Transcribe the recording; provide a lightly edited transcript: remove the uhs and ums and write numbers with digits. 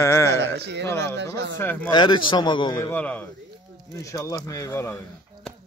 Ərik samaqonu. Meyvə arağı. İnşallah meyvə arağı.